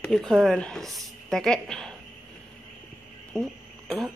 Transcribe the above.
You could stick it. Ooh.